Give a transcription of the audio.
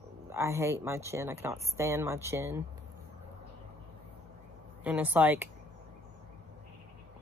I hate my chin. I cannot stand my chin. And it's like,